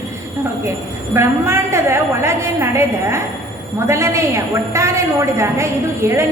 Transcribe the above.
Okay, ಬ್ರಹ್ಮಾಂಡದ ಒಳಗೆ ನಡೆದ ಮೊದಲನೆಯ, ಒಟ್ಟಾರೆ ನೋಡಿದಾಗ ಇದು ಏಳನೇ.